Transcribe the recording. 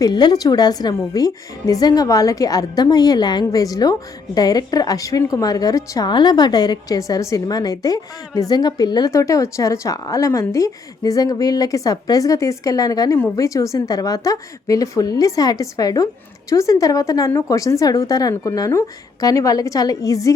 పిల్లలు చూడాల్సిన మూవీ. నిజంగా వాళ్ళకి అర్థమయ్యే లాంగ్వేజ్లో డైరెక్టర్ అశ్విన్ కుమార్ గారు చాలా బాగా డైరెక్ట్ చేశారు సినిమానైతే. నిజంగా పిల్లలతోటే వచ్చారు చాలామంది. నిజంగా వీళ్ళకి సర్ప్రైజ్గా తీసుకెళ్ళాను, కానీ మూవీ చూసిన తర్వాత వీళ్ళు ఫుల్లీ సాటిస్ఫైడ్. చూసిన తర్వాత నన్ను క్వశ్చన్స్ అడుగుతారు అనుకున్నాను, కానీ వాళ్ళకి చాలా ఈజీగా.